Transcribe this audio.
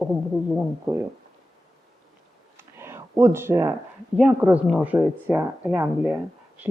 Оболонкою. Отже, як розмножується лямблія?